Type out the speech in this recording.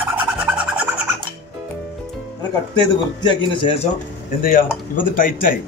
അങ്ങനെ കട്ട് ചെയ്ത് വൃത്തിയാക്കിയതിന് ശേഷം എന്ത് ചെയ്യാ, ഇപ്പൊ ഇത് ടൈറ്റായി.